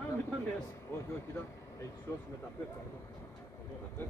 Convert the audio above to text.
Μην το λες. Όχι, όχι, κοίτα. Έχει σώσει με τα πέφτα εδώ.